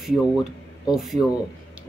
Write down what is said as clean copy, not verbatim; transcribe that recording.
your what? Of your.